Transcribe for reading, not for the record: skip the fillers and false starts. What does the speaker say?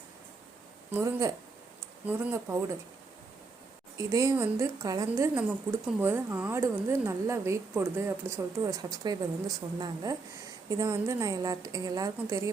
முருங்கை பவுடர் இதையும் வந்து கலந்து நம்ம கொடுக்கும்போது ஆடு வந்து நல்லா வெயிட் போடுது அப்படின்னு சொல்லிட்டு ஒரு சப்ஸ்கிரைபர் வந்து சொன்னாங்க. இதை வந்து நான் எல்லாருக்கும் தெரிய.